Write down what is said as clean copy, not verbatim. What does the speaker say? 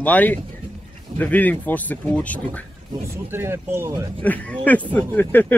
Комари. Да видим какво ще се получи тук. Но сутрин е по-добре. Много по-добре.